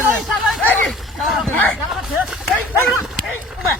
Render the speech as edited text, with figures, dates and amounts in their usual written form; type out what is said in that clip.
এই।